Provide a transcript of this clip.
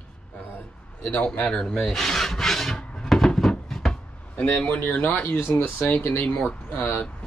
It don't matter to me. And then when you're not using the sink and need more